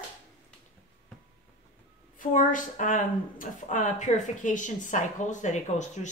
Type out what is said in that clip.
Four purification cycles that it goes through.